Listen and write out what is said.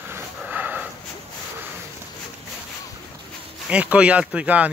Ecco gli altri cani.